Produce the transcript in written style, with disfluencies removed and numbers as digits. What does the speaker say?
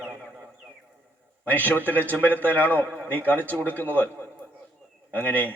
മനുഷ്യത്വത്തിന്റെ ചുമലത്താലാണോ നീ കാണിച്ചു കൊടുക്കുന്നത്? അങ്ങനെ.